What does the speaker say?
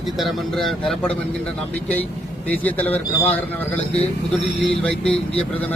தரப்படும் என்கின்ற நம்பிக்கை தேசிய தலைவர் பிரபாகரன் அவர்களுக்கு புதுடில்லியில் வைத்து இந்திய பிரதமர்.